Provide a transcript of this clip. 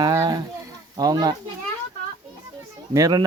Oo nga. Meron.